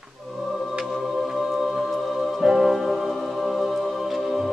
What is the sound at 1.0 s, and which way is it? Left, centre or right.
Music, centre.